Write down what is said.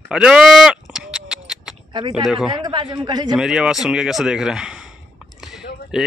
अजो तो देखो मेरी आवाज़ सुन के कैसे देख रहे हैं।